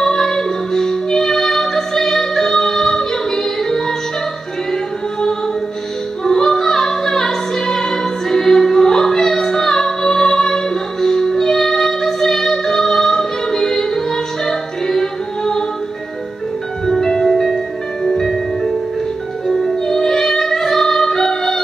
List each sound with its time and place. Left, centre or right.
0.0 s music: centre
6.2 s music: centre
16.8 s music: centre